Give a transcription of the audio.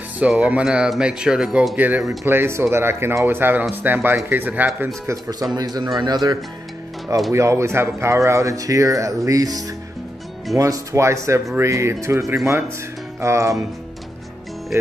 So I'm gonna make sure to go get it replaced so that I can always have it on standby in case it happens, because for some reason or another, we always have a power outage here at least once, twice every 2 to 3 months.